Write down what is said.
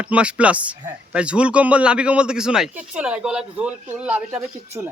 8 মাস plus. হ্যাঁ। তাই ঝুল কম্বল নাভি কম্বল তো কিছু নাই? কিচ্ছু নাই, গলায় ঝোল টুল লাভে টাবে কিচ্ছু নাই।